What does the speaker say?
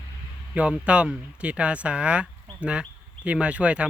โยมต้อมจิตอาสานะที่มาช่วยทำ